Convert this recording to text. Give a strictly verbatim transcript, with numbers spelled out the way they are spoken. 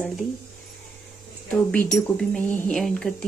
जल्दी। तो वीडियो को भी मैं यहीं एंड करती हूँ।